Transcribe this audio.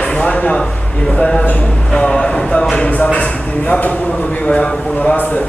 Znanja i na taj način i taj organizacijski tim jako puno dobiva, jako puno raste.